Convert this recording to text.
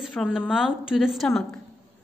From the mouth to the stomach.